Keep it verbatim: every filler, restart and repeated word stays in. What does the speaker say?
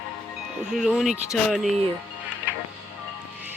Şurada on iki taneyi.